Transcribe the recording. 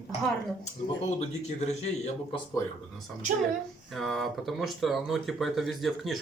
Гарно. Ну, по поводу диких дрожжей я бы поспорил бы, на самом Чому? Деле. Потому что, ну, типа, это везде в книжках.